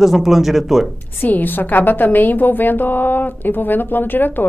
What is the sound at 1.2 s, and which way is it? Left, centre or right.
A woman's voice, left.